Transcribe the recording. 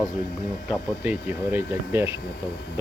Блін, капотить і горить як бешено, то.